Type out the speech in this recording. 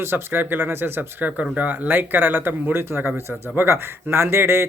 Subscribe केलं नसेल, subscribe करून ठेवा. लाईक करायला तर मुळीच नका विसरत जा. बघा, नांदेड आहे.